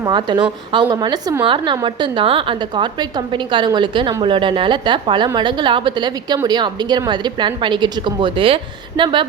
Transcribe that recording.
மாற்றணும். அவங்க மனசு மாறினா மட்டும்தான் அந்த கார்ப்பரேட் கம்பெனிக்காரங்களுக்கு நம்மளோட நிலத்தை பல மடங்கு லாபத்தில் விற்க முடியும் அப்படிங்கிற மாதிரி பிளான் பண்ணிக்கிட்டு இருக்கும்போது நம்ம.